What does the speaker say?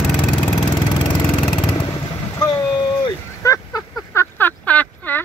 Oi.